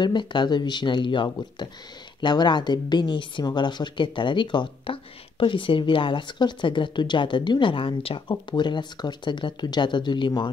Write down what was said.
Supermercato vicino agli yogurt. Lavorate benissimo con la forchetta la ricotta, poi vi servirà la scorza grattugiata di un'arancia oppure la scorza grattugiata di un limone.